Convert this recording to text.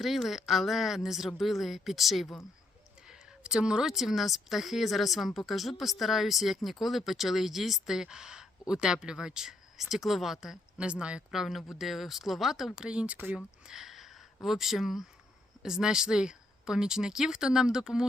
Крили, але не зробили підшиву. В цьому році в нас птахи, зараз вам покажу, постараюся, як ніколи почали їсти утеплювач. Стекловата. Не знаю, як правильно буде скловата українською. В общем, знайшли помічників, хто нам допоможе.